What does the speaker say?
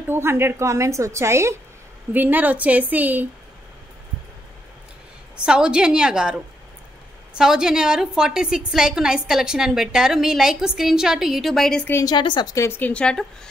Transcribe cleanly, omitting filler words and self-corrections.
200 comments వచ్చాయి. Winner వచ్చేసి సౌజన్య గారు. సౌజన్య గారు 46 like, nice collection అని పెట్టారు. మీ like screen shot, YouTube ID screen shot, subscribe screen shot.